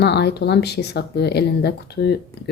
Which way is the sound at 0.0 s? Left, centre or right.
Left.